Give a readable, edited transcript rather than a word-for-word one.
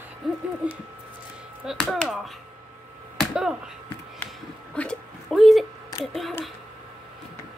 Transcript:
What? What is it?